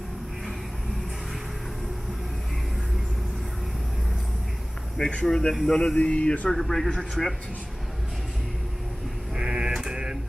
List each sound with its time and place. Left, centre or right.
5.2 s speech: centre
6.5 s a man's voice: centre
9.3 s a sound: centre